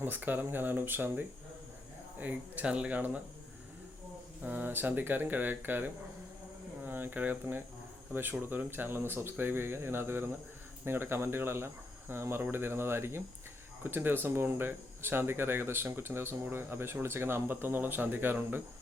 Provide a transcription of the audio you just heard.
നമസ്കാരം, ഞാൻ അനൂപ് ശാന്തി. ഈ ചാനൽ കാണുന്ന ശാന്തിക്കാരും കഴകക്കാരും കഴകത്തിന് അപേക്ഷ കൊടുത്തവരും ചാനലൊന്ന് സബ്സ്ക്രൈബ് ചെയ്യുക. ഇതിനകത്ത് വരുന്ന നിങ്ങളുടെ കമൻറ്റുകളെല്ലാം മറുപടി തരുന്നതായിരിക്കും. കൊച്ചിൻ ദേവസ്വം ബോർഡിന്റെ ശാന്തിക്കാർ ഏകദേശം കൊച്ചിൻ ദേവസ്വം ബോർഡ് അപേക്ഷ വിളിച്ചേക്കുന്ന 51ഓളം ശാന്തിക്കാരുണ്ട്.